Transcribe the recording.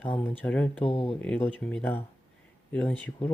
다음 문자를 또 읽어줍니다. 이런 식으로.